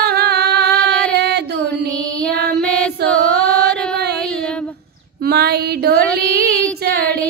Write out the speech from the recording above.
हार, दुनिया में शोर भइल बा। माई डोली चढ़ी।